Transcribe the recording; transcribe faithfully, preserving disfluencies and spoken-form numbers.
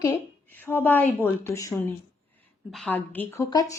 সবাই বলতো শুনে, ভাগ্যি খোকা।